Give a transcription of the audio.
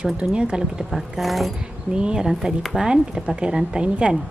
Contohnya kalau kita pakai ni rantai lipan, kita pakai rantai ni kan.